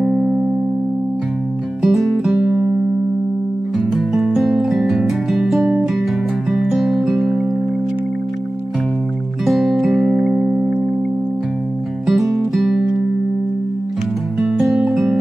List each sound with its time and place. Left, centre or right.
0.0 s music: centre
1.8 s music: centre
2.4 s music: centre
3.7 s music: centre
9.4 s music: centre
12.1 s music: centre
14.4 s guitar: centre